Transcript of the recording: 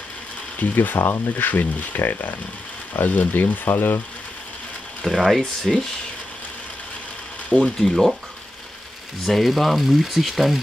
die gefahrene Geschwindigkeit ein. Also in dem Falle 30. Und die Lok selber müht sich dann